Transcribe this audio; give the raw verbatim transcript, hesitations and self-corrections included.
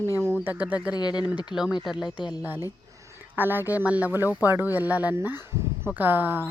మేము దగ్గర దగ్గర ఏడెనిమిది కిలోమీటర్లు అయితే వెళ్ళాలి. అలాగే మళ్ళీ ఉలవపాడు వెళ్ళాలన్నా ఒక.